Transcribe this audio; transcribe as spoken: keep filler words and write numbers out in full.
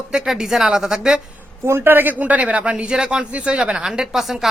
প্রত্যেকটা ডিজাইন আলাদা থাকবে। কোনটা রেখে কোনটা নেবেন আপনার নিজেরাই কনফিউজ হয়ে যাবেন। Hundred percent.